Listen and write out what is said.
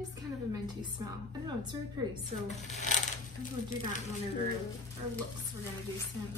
It's kind of a minty smell. I don't know, it's really pretty. So I will do that in one of our looks we're gonna do soon.